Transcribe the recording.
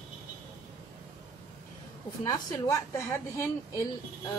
وفي نفس الوقت هدهن.